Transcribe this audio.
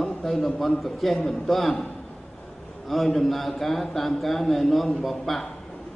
ទៅតំបន់ក្រចេះបន្ទាន់ ឲ្យដំណើរការតាមការណែនាំរបស់បក្ស។